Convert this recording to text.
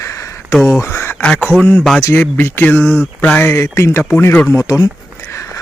তো এখন বাজে বিকেল প্রায় 3টা 15-র মতন।